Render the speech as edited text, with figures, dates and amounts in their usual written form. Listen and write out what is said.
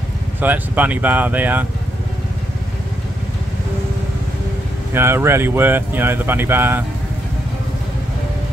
So that's the Bunny Bar there. You know, really worth, you know, the Bunny Bar.